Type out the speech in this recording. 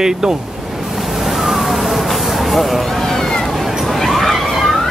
You doing? Uh-oh.